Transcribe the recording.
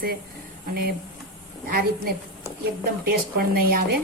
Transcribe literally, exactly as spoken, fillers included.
અને આ રીતને એકદમ ટેસ્ટ પણ નહીં આવે.